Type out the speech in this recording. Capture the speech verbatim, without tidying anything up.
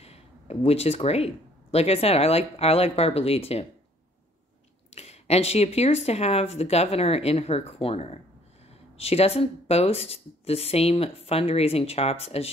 Which is great. Like I said, I like I like Barbara Lee too. And she appears to have the governor in her corner. She doesn't boast the same fundraising chops as